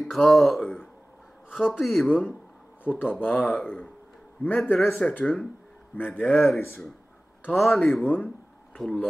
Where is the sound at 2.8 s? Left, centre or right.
Left.